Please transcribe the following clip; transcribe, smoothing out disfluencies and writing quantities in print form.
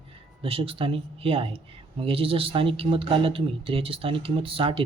दशक स्थानी हे आहे. मग याची जर स्थानिक किंमत काढला तुम्ही तर याची स्थानिक किंमत 60.